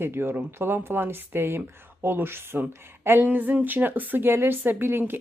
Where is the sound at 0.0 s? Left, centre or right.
Right.